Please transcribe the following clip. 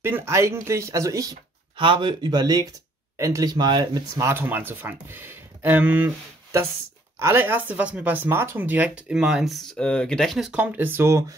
Bin eigentlich, also ich habe überlegt, endlich mal mit Smart Home anzufangen. Das allererste, was mir bei Smart Home direkt immer ins Gedächtnis kommt, ist so